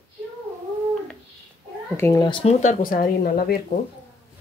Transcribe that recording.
ஓகேங்களா? ஸ்மூத்தாக இருக்கும் சாரீ, நல்லாவே இருக்கும்.